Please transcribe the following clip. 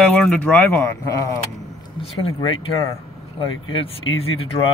I learned to drive on. It's been a great car. Like, it's easy to drive.